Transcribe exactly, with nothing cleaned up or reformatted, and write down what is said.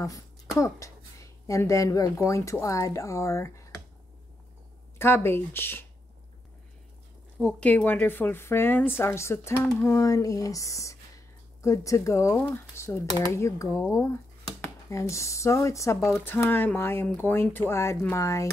Cooked. And then we're going to add our cabbage. Okay, wonderful friends, our sotanghon is good to go. So there you go. And so it's about time I am going to add my